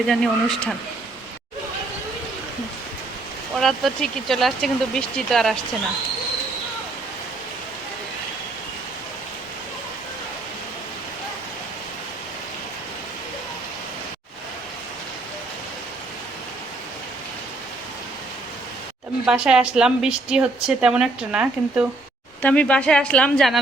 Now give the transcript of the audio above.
জানি অনুষ্ঠান। ওরা তো ঠিকই চলে আসছে, কিন্তু বৃষ্টি তো আর আসছে না। আমি বাসায় আসলাম, বৃষ্টি হচ্ছে তেমন একটা না, কিন্তু তো আমি বাসায় আসলাম, জানালা।